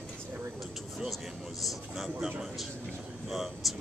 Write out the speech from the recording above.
The two fields game was not that much. To